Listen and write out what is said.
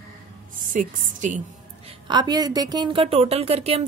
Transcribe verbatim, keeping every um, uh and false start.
sixty. आप ये देखें, इनका टोटल करके हम।